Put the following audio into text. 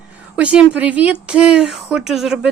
Усім привіт! Хочу зробити.